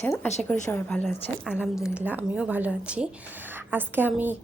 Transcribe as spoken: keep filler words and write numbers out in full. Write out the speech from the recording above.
আশা করি সবাই ভালো আছেন। আলহামদুলিল্লাহ, আমিও ভালো আছি। আজকে আমি।